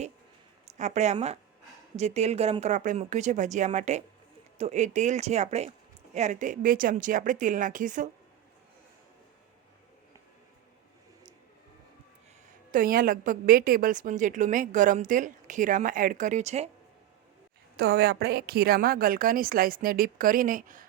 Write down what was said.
આપણે આમાં જે તેલ ગરમ કરવા આપણે મૂક્યું છે ભજીયા માટે, તો એ તેલ છે આપણે એ આ રીતે 2 ચમચી આપણે તેલ નાખીશું. તો અહીંયા લગભગ 2 ટેબલ સ્પૂન જેટલું મેં ગરમ તેલ ખીરામાં એડ કર્યું છે. તો હવે આપણે ખીરામાં ગલકાની સ્લાઇસને ડીપ કરીને